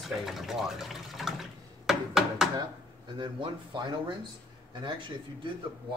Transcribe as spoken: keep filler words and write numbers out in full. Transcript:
Stay in the water. Give that a tap, and then one final rinse. And actually, if you did the water